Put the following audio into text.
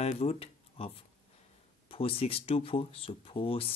Root of 4624. So 4.